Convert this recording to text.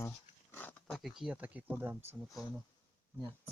Так як є, так і кладемо це, напевно. Ні.